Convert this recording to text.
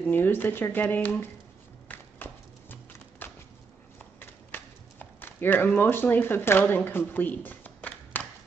News that you're getting. You're emotionally fulfilled and complete.